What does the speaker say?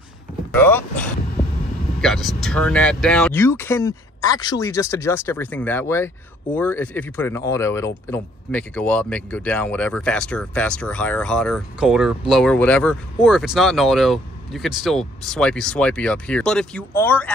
Oh, gotta just turn that down. You can actually just adjust everything that way, or if you put it in auto, it'll make it go up, make it go down, whatever. Faster, faster, higher, hotter, colder, lower, whatever. Or if it's not in auto, you could still swipey, swipey up here. But if you are